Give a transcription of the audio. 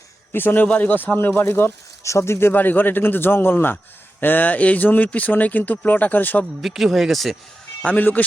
পিছনেও বাড়িঘর, সামনেও বাড়িঘর, সব দিক দিয়ে বাড়িঘর। এটা কিন্তু জঙ্গল না। এই জমির পিছনে কিন্তু প্লট আকারে সব বিক্রি হয়ে গেছে। আমি লোকেশন।